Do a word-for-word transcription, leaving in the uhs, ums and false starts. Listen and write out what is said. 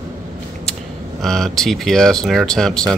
Uh, T P S and air temp sensor.